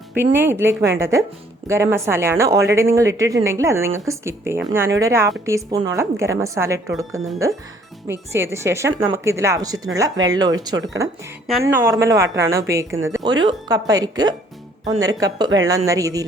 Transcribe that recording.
പിന്നെ ഇതിലേക്ക് വേണ്ടത് ഗരം മസാലയാണ്. ഓൾറെഡി നിങ്ങൾ ഇട്ടിട്ടുണ്ടെങ്കിൽ അത് നിങ്ങൾക്ക് സ്കിപ്പ് ചെയ്യാം. ഞാനിവിടെ ഒരു ഹാഫ് ടീസ്പൂണോളം ഗരം മസാല ഇട്ട് കൊടുക്കുന്നുണ്ട്. മിക്സ് ചെയ്ത ശേഷം നമുക്കിതിൽ ആവശ്യത്തിനുള്ള വെള്ളം ഒഴിച്ചു കൊടുക്കണം. ഞാൻ നോർമൽ വാട്ടറാണ് ഉപയോഗിക്കുന്നത്. ഒരു കപ്പ് അരിക്ക് 1.5 കപ്പ് വെള്ളം എന്ന രീതിയിൽ.